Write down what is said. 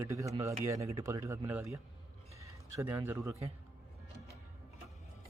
Negative के साथ में लगा दिया है, नेगेटिव पॉजिटिव के साथ में लगा दिया। इसका ध्यान ज़रूर रखें।